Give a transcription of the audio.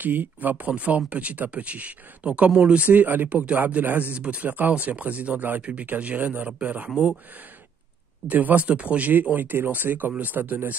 qui va prendre forme petit à petit. Donc comme on le sait, à l'époque de Abdelaziz Bouteflika, ancien président de la République algérienne, ربي يرحمو, de vastes projets ont été lancés comme le stade de